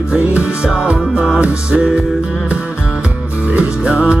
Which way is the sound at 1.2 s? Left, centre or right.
Centre.